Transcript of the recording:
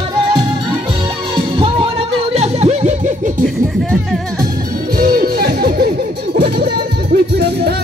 I wanna feel the heat. Wanna dance with somebody.